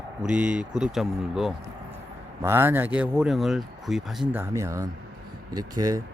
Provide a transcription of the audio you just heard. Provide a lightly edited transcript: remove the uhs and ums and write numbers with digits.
우리 구독자분들도 만약에 호령을 구입하신다 하면 이렇게